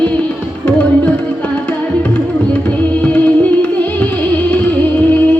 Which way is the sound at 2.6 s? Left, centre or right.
Centre.